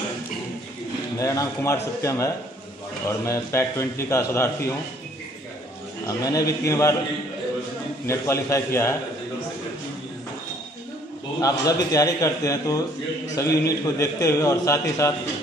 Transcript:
मेरा नाम कुमार सत्यम है और मैं पैट 20 का शोधार्थी हूँ। मैंने भी 3 बार नेट क्वालिफाई किया है। आप जब भी तैयारी करते हैं तो सभी यूनिट को देखते हुए और साथ ही साथ।